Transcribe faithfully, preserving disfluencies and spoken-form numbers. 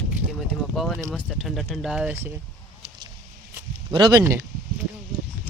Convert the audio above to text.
ધીમે ધીમે પવન એ મસ્ત ઠંડા ઠંડા આવે છે, બરોબર ને? બરોબર.